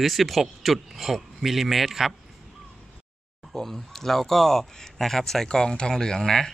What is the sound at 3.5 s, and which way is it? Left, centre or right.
Speech, centre.